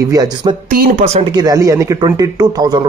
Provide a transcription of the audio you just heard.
जिसमें 3% की रैली यानी कि 22,000।